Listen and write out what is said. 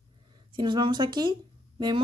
Si nos vamos aquí, vemos